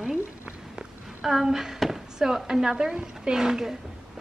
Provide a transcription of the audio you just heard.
So another thing